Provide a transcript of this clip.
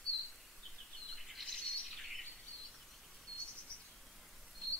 (no speech)